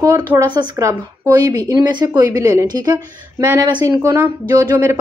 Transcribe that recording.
और थोड़ा सा स्क्रब, कोई भी इनमें से कोई भी ले लें, ठीक है। मैंने वैसे इनको ना जो जो मेरे